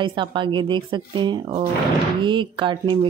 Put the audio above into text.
आप आगे देख सकते हैं। और ये काटने में।